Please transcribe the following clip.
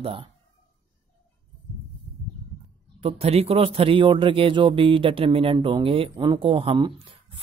तो 3 cross 3 order के जो भी डिटर्मिनेंट होंगे उनको हम।